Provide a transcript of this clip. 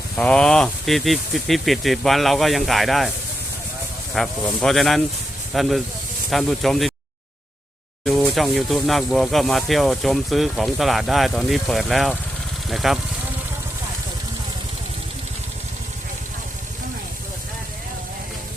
อ๋อที่ปิด10 วันเราก็ยังขายได้ ครับผมเพราะฉะนั้นท่านผู้ชมที่ ดูช่อง YouTube นาคบัวก็มาเที่ยวชมซื้อของตลาดได้ตอนนี้เปิดแล้ว นะครับ